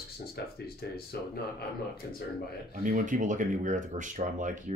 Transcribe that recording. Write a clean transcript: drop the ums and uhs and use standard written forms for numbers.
And stuff these days, so I'm not concerned by it. I mean, when people look at me weird at the grocery store, I'm like,